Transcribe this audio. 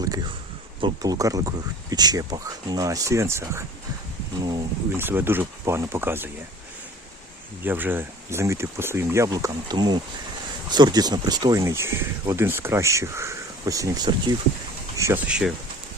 Полукарликових підщепах, на сіянцях, ну, він себе дуже погано показує. Я вже замітив по своїм яблукам, тому сорт дійсно пристойний, один з кращих осінніх сортів. Зараз ще.